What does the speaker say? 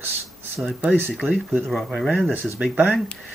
So basically, put it the right way around, this is a big bang.